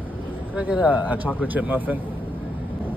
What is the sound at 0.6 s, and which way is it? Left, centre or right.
A man's voice, centre.